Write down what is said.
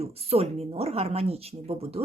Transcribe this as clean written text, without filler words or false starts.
Соль мінор гармонічний, бо будує.